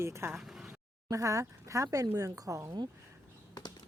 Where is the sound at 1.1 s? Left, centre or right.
Right.